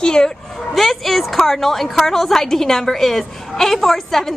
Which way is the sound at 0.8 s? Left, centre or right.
Centre.